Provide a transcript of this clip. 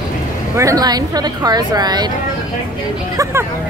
We're in line for the Cars ride.